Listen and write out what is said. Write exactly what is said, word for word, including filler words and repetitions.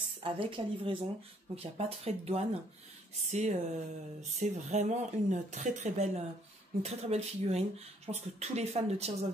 Avec la livraison, donc il n'y a pas de frais de douane. C'est euh, c'est vraiment une très très belle, une très très belle figurine. Je pense que tous les fans de Tears of